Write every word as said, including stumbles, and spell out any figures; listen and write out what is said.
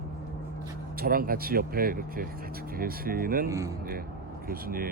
저랑 같이 옆에 이렇게 같이 계시는 음. 예, 교수님.